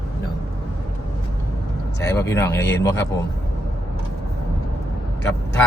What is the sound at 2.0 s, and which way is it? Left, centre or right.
Speech, centre.